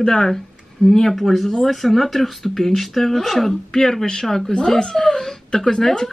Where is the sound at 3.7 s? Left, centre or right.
Centre.